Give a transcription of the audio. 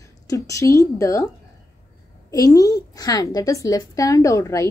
To treat the any hand, that is left hand or right.